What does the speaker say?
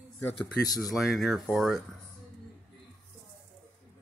Got the pieces laying here for it.